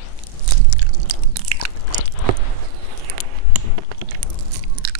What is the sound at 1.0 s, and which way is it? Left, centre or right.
Chewing, right.